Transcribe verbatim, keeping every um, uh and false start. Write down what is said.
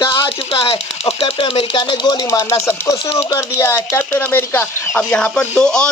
आ चुका है और कैप्टन अमेरिका ने गोली मारना सबको शुरू कर दिया है। कैप्टन अमेरिका अब यहाँ पर दो और।